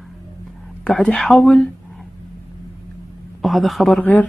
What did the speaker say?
قاعد يحاول، وهذا خبر غير.